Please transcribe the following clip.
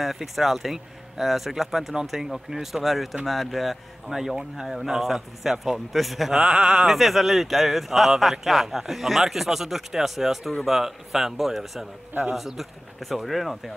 Fixar allting. Så det glappar inte någonting och nu står vi här ute med John här. Jag var nära att säga Pontus. Ah! Ni ser så lika ut. Ja, verkligen. Ja, Marcus var så duktig alltså. Jag stod och bara fanboy över scenen. Du är så duktig. Det såg du någonting?